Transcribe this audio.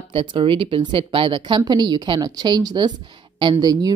That's already been set by the company. You cannot change this. And the new